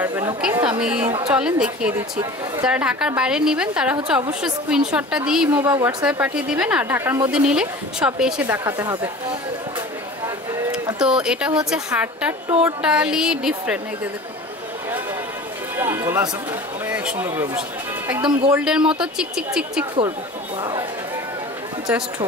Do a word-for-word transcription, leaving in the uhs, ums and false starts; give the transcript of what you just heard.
পারবেন। ওকে, তো আমি চলেন দেখিয়ে দিচ্ছি। যারা ঢাকার বাইরে নেবেন তারা হচ্ছে অবশ্যই স্ক্রিনশটটা দিয়ে ইমো বা হোয়াটসঅ্যাপে পাঠিয়ে দিবেন, আর ঢাকার মধ্যে নিলে শপে এসে দেখাতে হবে। তো এটা হচ্ছে হারটা টোটালি ডিফারেন্ট, এই যে দেখো গলা আছে না, অনেক সুন্দর করে বসে থাকে, একদম গোল্ডের মতো চিক চিক চিক চিক করবে। Wow, just.